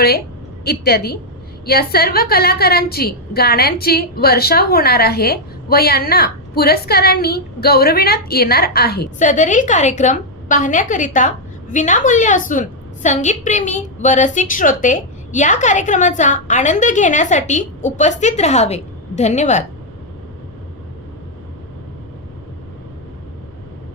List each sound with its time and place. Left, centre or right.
0.6 s a woman's voice: left